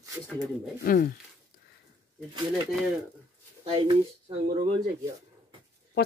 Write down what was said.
यस्तै गरिदिउँ है। यसलाई त ताइनी साङ्गुरो भन्छ के।